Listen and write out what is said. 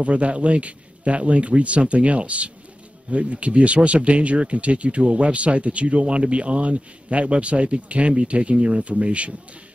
Over that link reads something else. It can be a source of danger. It can take you to a website that you don't want to be on. That website can be taking your information.